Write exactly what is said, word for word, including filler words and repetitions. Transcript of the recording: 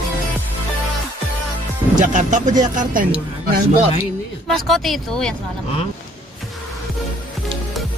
Jakarta apa Jakarta ini? Maskot. Maskot itu yang semalam.